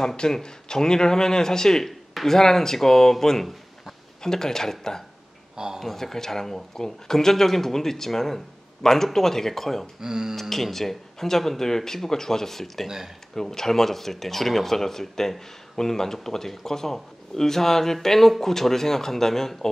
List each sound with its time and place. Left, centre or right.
0.0 s speech: left; by 9.8 s centre
9.9 s speech: right
10.5 s speech: centre
12.8 s speech: centre
13.3 s speech: centre